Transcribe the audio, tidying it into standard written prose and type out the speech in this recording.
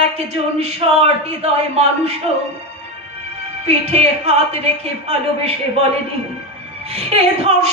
একজন সহৃদয় মানুষও পিঠে হাত রেখে ভালোবেসে বলেনি, এ।